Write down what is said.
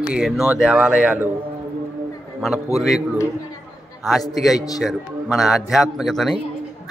ఎన్నో దేవాలయాలు మన పూర్వీకులు ఆస్తిగా ఇచ్చారు. మన ఆధ్యాత్మికతని.